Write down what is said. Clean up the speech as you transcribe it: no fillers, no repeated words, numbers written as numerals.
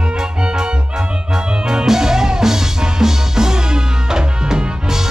(no speech)